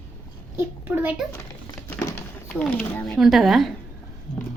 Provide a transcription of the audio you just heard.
ఇప్పుడు పెట్టు. ఉంటుందా?